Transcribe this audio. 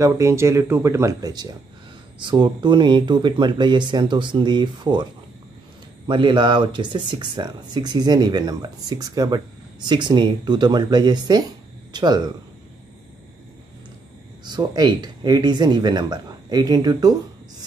కాబట్టి ఏం చేయాలి? 2 పెట్టి మల్టిప్లై చేయాలి. సో 2ని 2 పెట్టి మల్టిప్లై చేస్తే ఎంత వస్తుంది? 4. మళ్ళీ ఇలా వచ్చేస్తే 6. 6 is an even number. 6 కాబట్టి 6ని 2తో మల్టిప్లై చేస్తే 12. So 8. 8 is an even number. 8 into 2.